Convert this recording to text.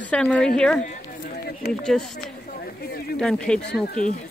Sanmarie here. We've just done Cape Smoky.